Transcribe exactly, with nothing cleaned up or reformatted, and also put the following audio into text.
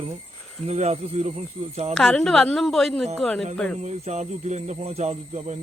ഇന്നലെ രാത്രി zero phone charge current വന്നും പോയി നിൽക്കുവാണ് ഇപ്പോഴും. ചാർജ് കുത്തിയില്ല. എന്റെ ഫോണെ ചാർജ് കുത്തി. അപ്പൊ.